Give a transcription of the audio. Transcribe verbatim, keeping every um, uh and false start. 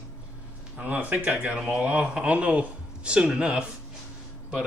I don't know, I think I got them all. I'll, I'll know soon enough. But